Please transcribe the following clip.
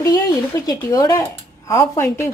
அப்படியே இலுப்பச்சட்டியோட ஆஃப் பண்ணிட்டு.